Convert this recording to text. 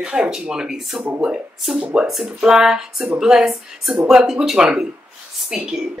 Declare what you want to be. Super what? Super what? Super fly, super blessed, super wealthy. What you want to be? Speak it.